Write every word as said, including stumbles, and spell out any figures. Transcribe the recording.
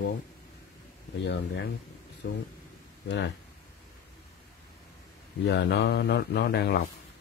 Bốn. Bây giờ mình gắn xuống cái này. Bây giờ nó nó nó đang lọc.